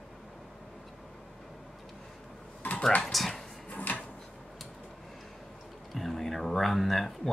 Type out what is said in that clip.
Right. And we're going to run that